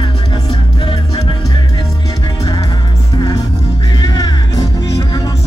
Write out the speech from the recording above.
Tenha certeza daqueles que vem dançar. Yeah! Joga a mão.